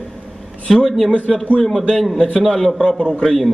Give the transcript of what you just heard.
Сьогодні ми святкуємо День національного прапору України.